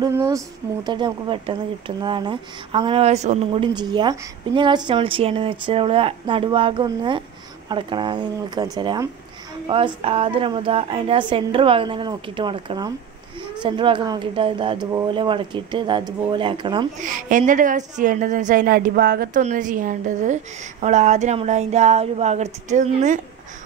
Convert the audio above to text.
ഒന്ന് സ്മൂത്തായിട്ട് നമുക്ക് പെട്ടെന്ന് കിട്ടുന്നതാണ്. അങ്ങനെ ഗൈസ് ഒന്നും കൂടി ചെയ്യുക. പിന്നെ ഗൈസ് നമ്മൾ ചെയ്യേണ്ടതെന്ന് വെച്ചാൽ നമ്മൾ നടുഭാഗം ഒന്ന് മടക്കണം. നിങ്ങൾക്ക് കാണിച്ചു തരാം. ആദ്യം നമ്മൾ അതിന്റെ ആ സെൻറ്റർ ഭാഗം തന്നെ നോക്കിയിട്ട് മടക്കണം. സെൻറ്റർ ഭാഗം നോക്കിയിട്ട് ഇത് അതുപോലെ മടക്കിയിട്ട് ഇത് അതുപോലെ ആക്കണം. എന്നിട്ട് ഗൈസ് ചെയ്യേണ്ടതെന്ന് വെച്ചാൽ അതിന്റെ അടിഭാഗത്തൊന്ന് ചെയ്യേണ്ടത് നമ്മൾ ആദ്യം നമ്മൾ അതിന്റെ ആ ഒരു ഭാഗം എടുത്തിട്ട് ഒന്ന്